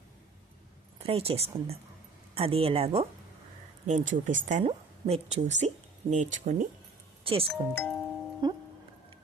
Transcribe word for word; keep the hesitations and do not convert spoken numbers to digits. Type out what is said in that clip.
Fry చేసుకుందాం. అది ఎలాగో నేను చూపిస్తాను, మీరు చూసి నేర్చుకుని చేసుకోండి.